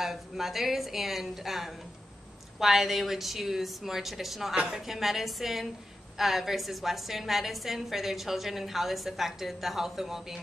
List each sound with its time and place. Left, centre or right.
0.0 s a woman's voice: centre